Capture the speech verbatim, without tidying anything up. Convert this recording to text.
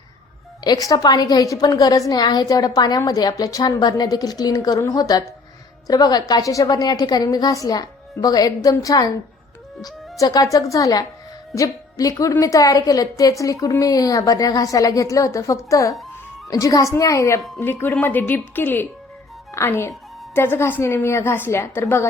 Extra पाणी घ्यायची पण गरज नाही आहे, तेवढ्या पाण्यामध्ये आपल्या छान बरण्या देखील क्लीन करून होतात. तर बघा, काचेच्या बरण्या या ठिकाणी मी घासल्या. बघा, एकदम छान चकाचक झाल्या. जे लिक्विड मी तयार केलं तेच लिक्विड मी ह्या बरण्या घासायला घेतलं होतं. फक्त जी घासणी आहे या लिक्विडमध्ये डीप केली आणि त्याच घासणीने मी ह्या घासल्या. तर बघा.